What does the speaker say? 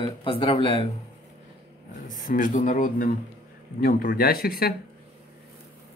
Поздравляю с Международным днем трудящихся.